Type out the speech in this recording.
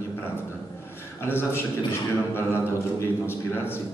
Nieprawda. Ale zawsze, kiedy śpiewam balladę o drugiej konspiracji,